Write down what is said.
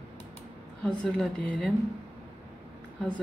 Hazırla diyelim. Hazır.